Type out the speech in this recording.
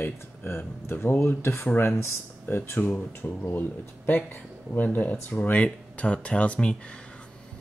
The roll difference to roll it back when the accelerator tells me.